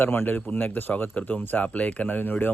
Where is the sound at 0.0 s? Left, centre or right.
Left.